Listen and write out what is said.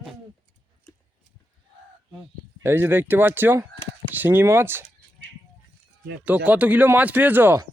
এই যে দেখতে পাচ্ছ শিঙি মাছ। তো কত কিলো মাছ পেয়েছো?